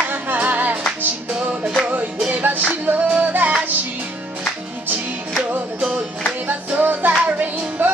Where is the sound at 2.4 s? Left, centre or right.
Right.